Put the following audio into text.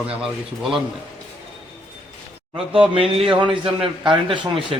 আমার কিছু বলার নেই। আমরা তো মেইনলি এখন হচ্ছে আপনার কারেন্টের সমস্যা।